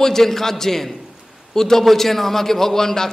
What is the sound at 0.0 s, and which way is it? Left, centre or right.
A man's voice, centre.